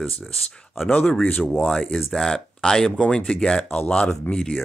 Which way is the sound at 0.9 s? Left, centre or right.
Left.